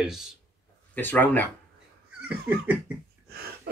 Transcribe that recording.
Is this round now.